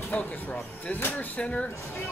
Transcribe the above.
Focus, Rob. Visitor Center.